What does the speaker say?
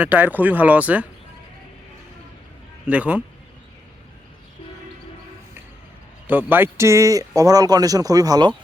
Tyre খুবই ভালো আছে, দেখুন। তো বাইকটি ওভারঅল কন্ডিশন খুবই ভালো।